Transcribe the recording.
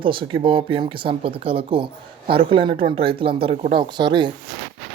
Sukhibhava, PM Kisan పథకాలకు అర్హులైనటువంటి రైతులందరూ కూడా ఒకసారి.